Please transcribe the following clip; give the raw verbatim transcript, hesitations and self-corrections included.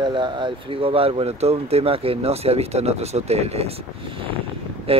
Al frigobar, bueno, todo un tema que no se ha visto en otros hoteles.